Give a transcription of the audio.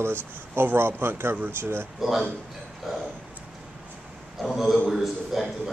As overall punt coverage today? Well, I don't know that we were as effective.